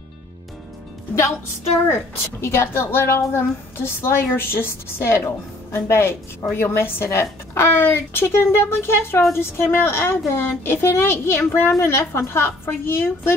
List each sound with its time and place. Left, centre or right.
1.9 s a woman's voice: left